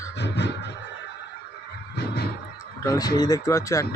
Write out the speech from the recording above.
সেই দেখতে পাচ্ছ একটা।